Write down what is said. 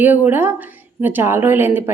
కూడా ఇంకా చాలా రోజులైంది.